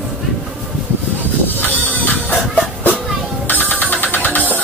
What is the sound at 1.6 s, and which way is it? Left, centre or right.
Music, left.